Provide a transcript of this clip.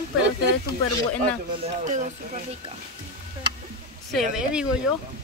Pero se ve súper buena. Quedó súper rica. Se ve, digo yo.